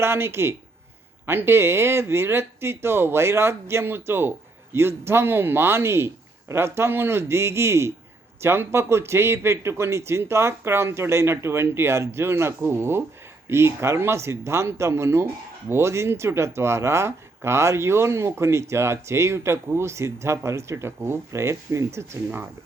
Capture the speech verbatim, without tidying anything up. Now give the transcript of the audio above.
డానికి అంటే విరక్తితో, వైరాగ్యముతో యుద్ధము మాని రథమును దిగి చంపకు చేయి పెట్టుకుని చింతాక్రాంతుడైనటువంటి అర్జునకు ఈ కర్మ సిద్ధాంతమును బోధించుట ద్వారా కార్యోన్ముఖుని చేయుటకు సిద్ధపరచుటకు ప్రయత్నించుచున్నాడు.